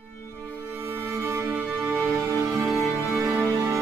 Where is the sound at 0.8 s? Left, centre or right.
Right.